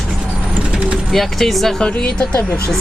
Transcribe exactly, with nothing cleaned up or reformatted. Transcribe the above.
Jak ktoś zachoruje, to tobie wszystko.